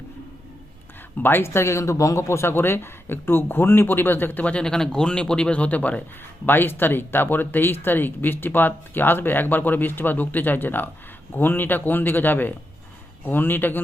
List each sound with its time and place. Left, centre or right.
1.2 s speech: left
6.4 s speech: left